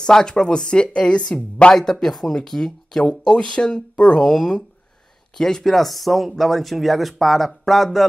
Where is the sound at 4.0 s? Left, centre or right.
Centre.